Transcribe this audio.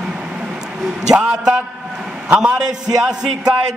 जहां तक हमारे सियासी कायद।